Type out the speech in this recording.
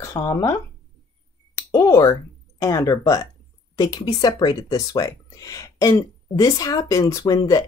Comma, or, and, or but. They can be separated this way. And this happens when the